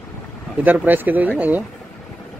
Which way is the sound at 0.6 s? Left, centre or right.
Right.